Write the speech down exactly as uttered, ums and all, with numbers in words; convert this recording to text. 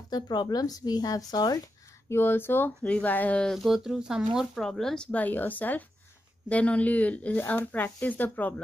The problems we have solved. You also revi- uh, go through some more problems by yourself, then only you will or practice the problem.